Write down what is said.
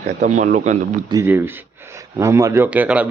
કે તમારા લોકોને તો બુદ્ધિ જેવી છે. અને અમારે જો કેકડા.